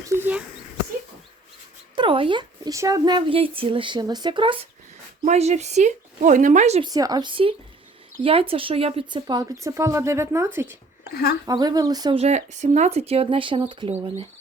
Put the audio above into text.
Є. Троє. І ще одне в яйці лишилось. Якраз майже всі. Ой, не майже всі, а всі яйця, що я підсипала. Підсипала 19, а вивелося вже 17 і одне ще надкльоване.